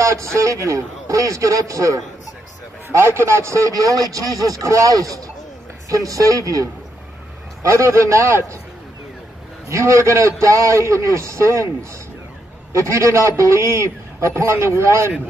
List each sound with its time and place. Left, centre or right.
0.0 s a man's voice: right
3.0 s speech: right
7.6 s a man's voice: right
9.7 s a man's voice: right